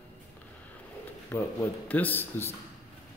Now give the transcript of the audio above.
But what this is